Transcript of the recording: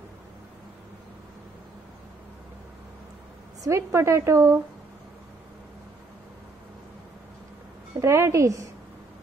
Sweet potato, radish.